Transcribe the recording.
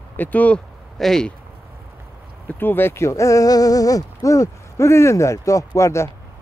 E tu? Ehi, e tu vecchio? Dove devi andare? Toh, guarda.